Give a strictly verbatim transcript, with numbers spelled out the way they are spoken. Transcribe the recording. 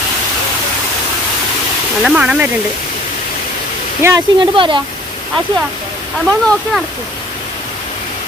നല്ല മണം വരുന്നുണ്ട്. ഞാൻ ആശ ഇങ്ങോട്ട് പോരാ. ആശയാ, നമ്മൾ നോക്കി നടക്കും.